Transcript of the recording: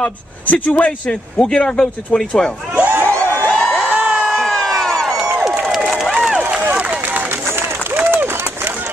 Situation will get our votes in 2012.